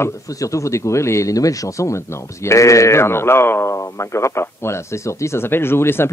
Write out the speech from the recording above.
Faut surtout découvrir les nouvelles chansons maintenant. Parce qu'il y a un nouvel album. Et alors là, on manquera pas. Voilà, c'est sorti, ça s'appelle Je voulais simplement.